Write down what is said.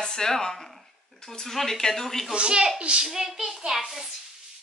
Ma sœur, hein, elle trouve toujours les cadeaux rigolos. Je vais péter, attention.